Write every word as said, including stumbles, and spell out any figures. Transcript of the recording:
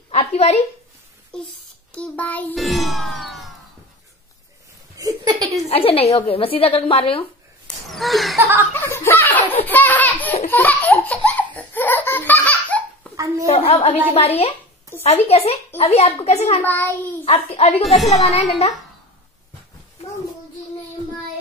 आपकी बारी। इसकी बारी। अच्छा नहीं, ओके मैं सीधा करके मार रही हूँ। तो अब अभी की बारी है। अभी कैसे, अभी आपको कैसे खाना, आप अभी को कैसे लगाना है डंडा? मुझे नहीं।